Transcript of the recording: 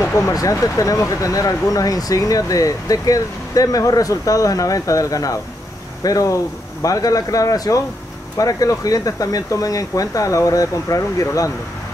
Como comerciantes tenemos que tener algunas insignias de que dé mejor resultados en la venta del ganado. Pero valga la aclaración para que los clientes también tomen en cuenta a la hora de comprar un girolando.